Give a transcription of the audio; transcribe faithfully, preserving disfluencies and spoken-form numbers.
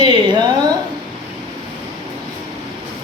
হ্যাঁ।